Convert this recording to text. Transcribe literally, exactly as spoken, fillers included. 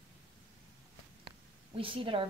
We see that our